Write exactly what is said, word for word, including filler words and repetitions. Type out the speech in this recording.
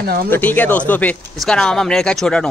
तो ठीक है दोस्तों, फिर इसका नाम हमने रखा छोटा।